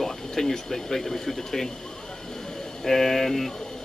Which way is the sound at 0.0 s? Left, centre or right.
Centre.